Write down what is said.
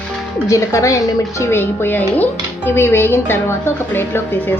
జీలకర్ర, ఎండుమిర్చి వేగిపోయాయి. ఇవి వేగిన తర్వాత ఒక ప్లేట్లోకి తీసేసుకుందాం.